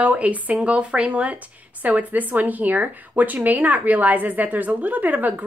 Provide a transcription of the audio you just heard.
A single framelit, so it's this one here. What you may not realize is that there's a little bit of a